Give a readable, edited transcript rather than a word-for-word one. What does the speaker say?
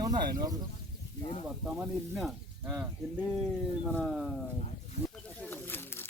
నేను వస్తామని వెళ్ళినా, వెళ్ళి మన.